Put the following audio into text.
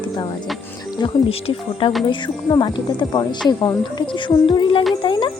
পাওয়া যায়। যখন বৃষ্টির ফোঁটাগুলো শুকনো মাটিটাতে পড়ে, সেই গন্ধটা কি সুন্দরই লাগে, তাই না?